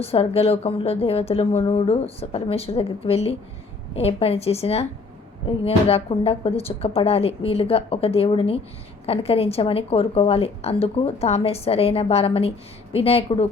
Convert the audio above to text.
స్వర్గలోకంలో దేవతలు మునుడు పరమేశ్వరుడి దగ్గరికి వెళ్ళి ఏ పని చేసినా విఘ్నం రాకుండా కొద్ది చుక్కపడాలి వీలుగా ఒక దేవుడిని కనికరించమని కోరుకోవాలి. అందుకు తామే సరైన భారమని వినాయకుడు.